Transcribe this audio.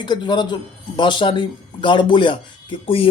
જ વરજ ભાષાની ગાળ બોલ્યા કે કોઈ.